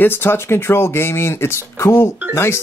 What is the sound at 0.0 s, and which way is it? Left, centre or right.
Speech, left.